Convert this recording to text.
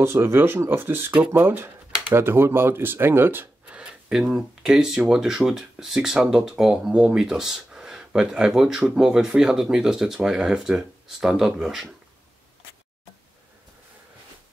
Also a version of this scope mount where the whole mount is angled in case you want to shoot 600 or more meters. But I won't shoot more than 300 meters, that's why I have the standard version.